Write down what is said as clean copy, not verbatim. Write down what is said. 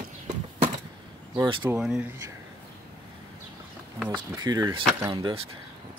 Bar stool I needed. One of those computer sit-down desk.